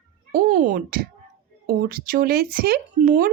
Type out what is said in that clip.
উট। উট চলেছে।